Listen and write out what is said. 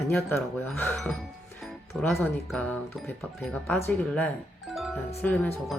아니었더라고요. 돌아서니까 또 배가 빠지길래 슬림해져가지고.